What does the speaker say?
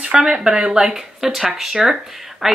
From it, but I like the texture. I